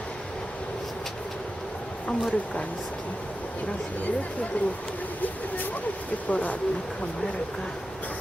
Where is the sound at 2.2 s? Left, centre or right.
Left.